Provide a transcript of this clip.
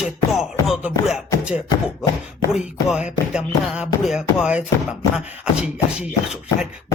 তলত, বুড়া পাচ্ছে উপরত। বুড়ি কয় পাইতাম না, বুড়া কয় ছাড়তাম না। 80 80 160।